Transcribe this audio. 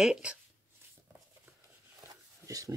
Just